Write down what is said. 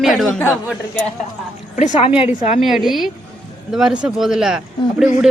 ஆடுவாங்க. அப்படியே சாமி ஆடி சாமி ஆடி இந்த வருஷம் போதுல அப்படியே.